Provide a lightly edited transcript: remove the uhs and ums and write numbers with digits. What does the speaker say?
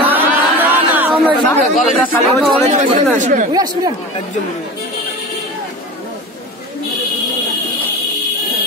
Kaliganj college.